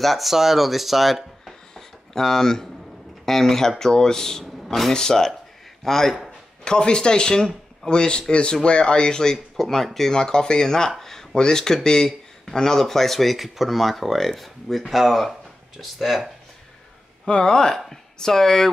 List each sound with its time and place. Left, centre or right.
0.0 s speech: centre
6.6 s speech: centre
11.0 s a sound: centre
11.3 s speech: centre
17.3 s speech: left